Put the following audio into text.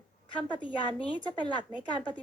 คำปฏิญาณนี้จะเป็นหลักในการปฏิ